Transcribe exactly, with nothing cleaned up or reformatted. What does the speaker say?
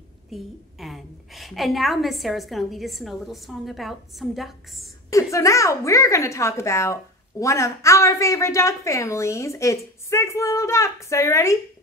The end. And now Miss Sarah's gonna lead us in a little song about some ducks. So now we're gonna talk about one of our favorite duck families. It's Six Little Ducks. Are you ready?